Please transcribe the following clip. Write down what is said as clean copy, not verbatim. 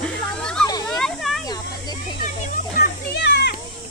यहाँ पर देखेंगे।